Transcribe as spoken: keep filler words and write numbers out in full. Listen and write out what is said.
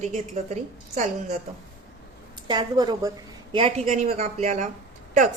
घेतलं तरी चालून जातं. त्याचबरोबर या ठिकाणी बघा, आपल्याला टक्स.